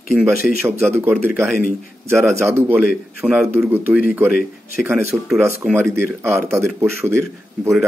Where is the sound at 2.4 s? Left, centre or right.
Right.